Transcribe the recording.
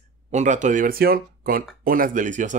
Un rato de diversión con unas deliciosas.